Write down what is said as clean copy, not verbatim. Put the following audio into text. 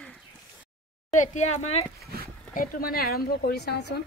এতিয়া আমাৰ এইটো মানে আৰম্ভ কৰি চাওঁচোন।